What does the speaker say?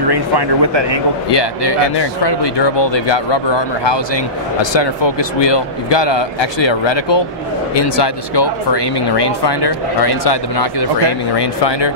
Rangefinder with that angle. Yeah, they're incredibly durable. They've got rubber armor housing, a center focus wheel. You've got actually a reticle inside the scope for aiming the rangefinder, or inside the binocular for aiming the rangefinder.